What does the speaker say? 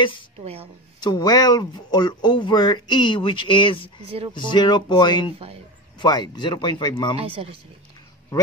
12. 12 all over E, which is 0.5. 0.5, ma'am. Ay, sorry, sorry.